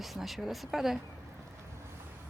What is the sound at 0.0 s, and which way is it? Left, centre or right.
Speech, centre.